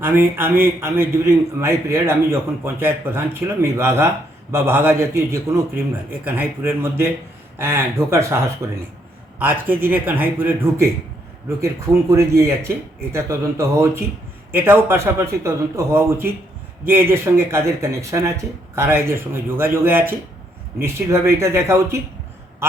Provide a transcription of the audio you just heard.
আমি আমি আমি during my period, আমি যখন পঞ্চায়েত প্রধান ছিলাম, এই বাঘা বা বাঘা জাতীয় যে কোনো ক্রিমিনাল এই কানহাইপুরের মধ্যে ঢোকার সাহস করেনি। আজকে দিনে কানহাইপুরে ঢুকে লোকের খুন করে দিয়ে যাচ্ছে, এটা তদন্ত হওয়া উচিত। এটাও পাশাপাশি তদন্ত হওয়া উচিত যে এদের সঙ্গে কাদের কানেকশান আছে, কারা এদের সঙ্গে যোগাযোগে আছে, নিশ্চিতভাবে এটা দেখা উচিত।